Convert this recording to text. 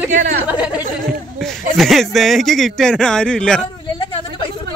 സ്നേഹയ്ക്ക് gift തരാൻ ആരുമില്ല.